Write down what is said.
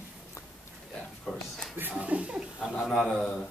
Yeah, of course. I'm not a.